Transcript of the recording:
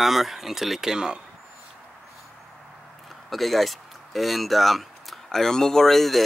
Hammer until it came out. Okay guys, and I removed already